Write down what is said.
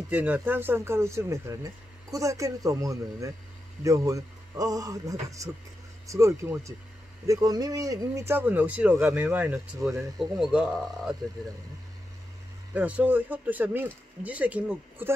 っていうのは炭酸カルシウムやからね、砕けると思うのよね。両方ね。ああ、なんかすごい気持ちいい。で、こう耳たぶの後ろがめまいのツボでね、ここもガーッとやってたのね。だからそう、ひょっとしたら耳石も砕